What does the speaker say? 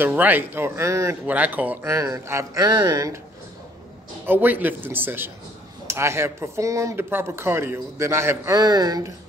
The right, or earned, what I call earned. I've earned a weightlifting session. I have performed the proper cardio. Then I have earned.